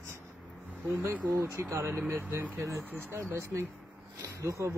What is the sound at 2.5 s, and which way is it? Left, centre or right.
Speech, right.